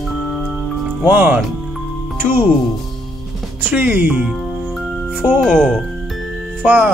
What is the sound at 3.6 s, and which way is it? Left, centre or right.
Speech, right.